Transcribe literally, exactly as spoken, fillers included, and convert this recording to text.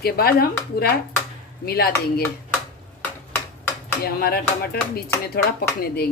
के बाद हम पूरा मिला देंगे। ये हमारा टमाटर बीच में थोड़ा पकने देंगे।